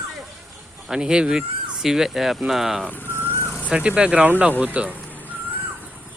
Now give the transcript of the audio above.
आणि हे वीट सिवे आपणा सर्टिफाय ग्राउंडला होतं.